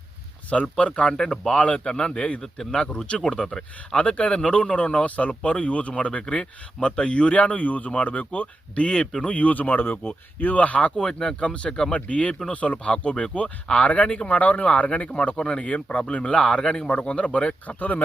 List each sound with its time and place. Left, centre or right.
0.5 s speech: left
1.1 s speech: centre
1.5 s speech: left
2.4 s speech: centre
3.1 s a man's voice: left
3.9 s a man's voice: left
9.0 s a man's voice: centre
9.3 s a man's voice: left